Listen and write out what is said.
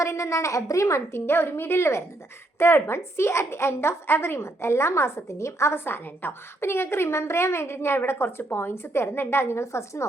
പറയുന്നത് എന്താണ്? എവറി മന്തിന്റെ ഒരു മിഡിൽ വരുന്നത്. Third one, C at the end of every month, എല്ലാ മാസത്തിന്റെയും അവസാനം കേട്ടോ. അപ്പോൾ നിങ്ങൾക്ക് റിമെമ്പർ ചെയ്യാൻ വേണ്ടിയിട്ട് ഞാൻ ഇവിടെ കുറച്ച് പോയിന്റ്സ് തരുന്നുണ്ട്. അത് നിങ്ങൾ ഫസ്റ്റ്.